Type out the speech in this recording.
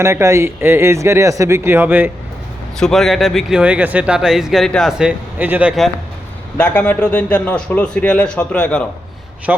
এখানে একটা এইচ গাড়ি আছে, বিক্রি হবে। সুপার গাড়িটা বিক্রি হয়ে গেছে, টাটা এইচ গাড়িটা আছে। এই যে দেখেন, ঢাকা মেট্রো 59 16 সিরিয়ালের 1711।